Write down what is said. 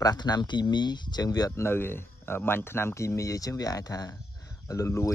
ប្រាស់ថ្នាំគីមីអញ្ចឹងវាអត់នៅទេបាញ់ថ្នាំគីមីអញ្ចឹងវាអាចថាលលួយ។